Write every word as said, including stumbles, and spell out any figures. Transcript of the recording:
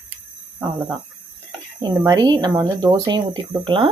அவ்வளோதான். இந்த மாதிரி நம்ம வந்து தோசையும் ஊற்றி கொடுக்கலாம்.